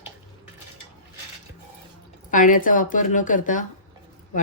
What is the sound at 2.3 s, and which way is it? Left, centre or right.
Speech, left.